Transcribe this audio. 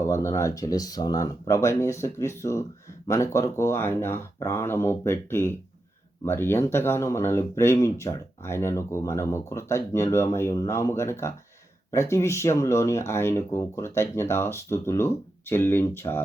వందనాలు చెల్లిస్తున్నాను. ప్రభువైన యేసుక్రీస్తు మన కొరకు ఆయన ప్రాణము పెట్టి మరి ఎంతగానో మనల్ని ప్రేమించాడు. ఆయనకు మనము కృతజ్ఞులమై ఉన్నాము గనక ప్రతి విషయంలోని ఆయనకు కృతజ్ఞతాస్తుతులు చెల్లించాలి.